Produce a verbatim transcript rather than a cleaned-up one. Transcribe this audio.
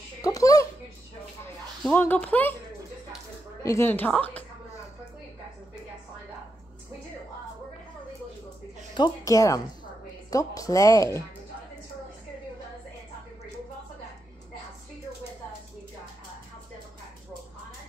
Go play. You wanna go play? You gonna talk? Go get 'em. Go play.